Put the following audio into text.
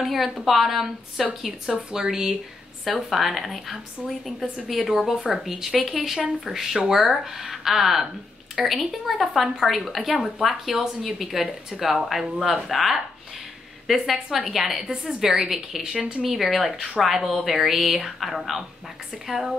Here at the bottom, so cute, so flirty, so fun, and I absolutely think this would be adorable for a beach vacation for sure. Or anything like a fun party, again, with black heels, and you'd be good to go. I love that. This next one, again, this is very vacation to me, very like tribal, very, I don't know, Mexico.